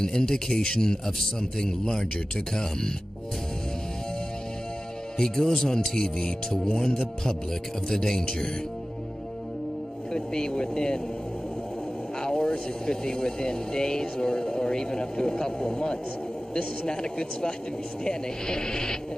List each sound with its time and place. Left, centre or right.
0.0 s speech: left
5.1 s speech: centre
10.1 s speech: left
12.2 s speech: left